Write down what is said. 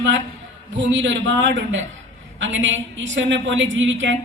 ഭൂമിയിൽ ഒരുപാടുണ്ട്. അങ്ങനെ ഈശ്വരനെ പോലെ ജീവിക്കാൻ.